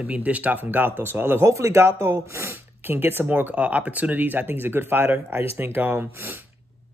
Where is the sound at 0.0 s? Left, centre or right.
Right.